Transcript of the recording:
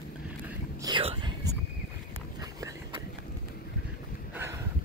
Joder. Está bien caliente.